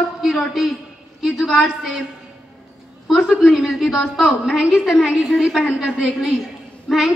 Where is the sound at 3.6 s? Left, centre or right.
Centre.